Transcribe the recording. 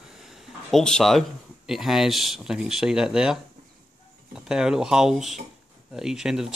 Also, it has, I don't know if you can see that there, a pair of little holes at each end of the